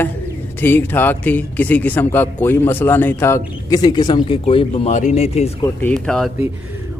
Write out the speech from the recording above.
ठीक ठाक थी, किसी किस्म का कोई मसला नहीं था, किसी किस्म की कोई बीमारी नहीं थी इसको, ठीक ठाक थी।